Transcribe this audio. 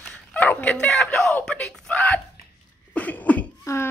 I don't get to have the opening fun.